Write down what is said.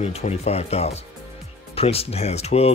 125,000. Princeton has 12